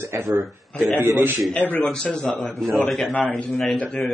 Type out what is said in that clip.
Ever going to be an issue. Everyone says that though before they get married, and they end up doing